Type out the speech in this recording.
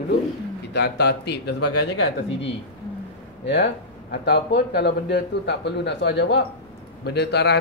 Dulu kita hantar tape dan sebagainya kan, hantar CD. Ya. Ataupun kalau benda tu tak perlu nak soal jawab, benda tu arah.